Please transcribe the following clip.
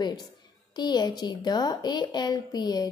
Alphabets. THE the, ALPH.